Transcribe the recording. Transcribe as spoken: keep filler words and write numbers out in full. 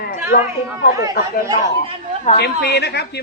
ลองชิมห่อหมกกับแกงหน่อ ชิมฟรีนะครับชิม